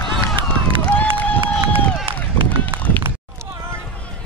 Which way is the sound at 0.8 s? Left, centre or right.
Left.